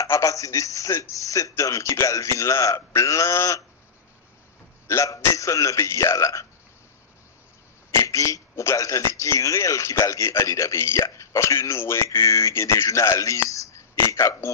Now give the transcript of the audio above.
À partir de septembre qui pral vin là, blanc la descend dans pays là. Et puis, ou pral tande qui réel qui pral gen en dedans pays. Parce que nous voyons que gen des journalistes et k'ap.